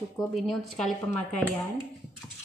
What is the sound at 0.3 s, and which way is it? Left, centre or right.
Speech, centre.